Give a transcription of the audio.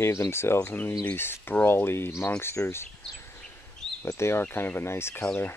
Themselves and these sprawly monsters, but they are kind of a nice color.